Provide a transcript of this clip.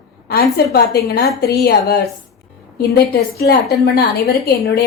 Answer பார்த்தீங்கன்னா 3 hours. இந்த டெஸ்ட்ல அட்டன் பண்ண அனைவருக்கும் என்னுடைய